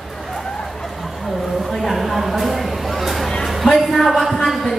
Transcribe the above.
เออขยันทำก็ด้วย ไม่ทราบว่าท่านเป็น